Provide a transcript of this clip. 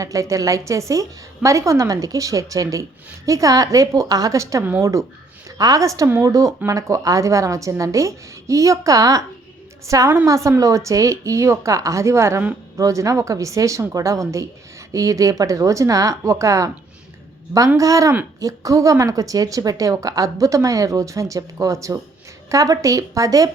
నట్లయితే లైక్ చేసి మరికొంతమందికి షేర్ చేయండి. ఇక రేపు ఆగస్టు 3 మనకు ఆదివారం వచ్చిందండి. ఈ యొక్క శ్రావణ మాసంలో వచ్చే ఈ యొక్క ఆదివారం రోజున ఒక విశేషం కూడా ఉంది. ఈ రేపటి రోజున ఒక బంగారం ఎక్కువగా మనకు చేర్చిపెట్టే ఒక అద్భుతమైన రోజు అని చెప్పుకోవచ్చు. కాబట్టి పదే